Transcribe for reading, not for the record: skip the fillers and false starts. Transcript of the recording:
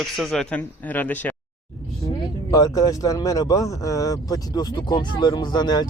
Yoksa zaten herhalde şey. Arkadaşlar merhaba. Pati dostu komşularımızdan.